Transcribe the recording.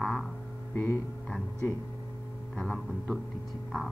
A, B, dan C dalam bentuk digital.